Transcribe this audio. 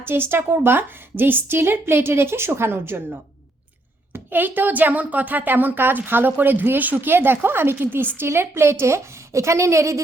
চেষ্টা করবা যে স্টিলের প্লেটে রেখে শুকানোর জন্য। এই তো যেমন কথা তেমন কাজ, ভালো করে ধুয়ে শুকিয়ে দেখো আমি কিন্তু স্টিলের প্লেটে এখানে নেড়ে।